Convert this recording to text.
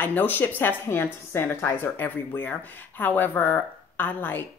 I know Shipt has hand sanitizer everywhere. However, I like